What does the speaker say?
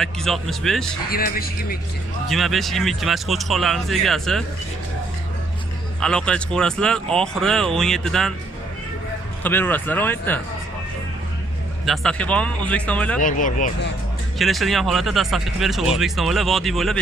865 25 22. 25 22. Mana shu qo'chqorlarimiz egasi. Aloqaga chiqaverasizlar. Oxiri 17 dan qilib beraverasizlar, 17 dan. Доставка bormi O'zbekiston bo'ylab? Bor. Kelishilgan holatda доставка qilib berish O'zbekiston bo'ylab, vodiy bo'ylab.